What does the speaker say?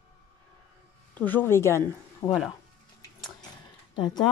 Toujours vegan, voilà.